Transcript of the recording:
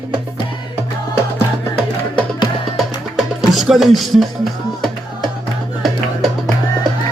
Üç kale üçtü.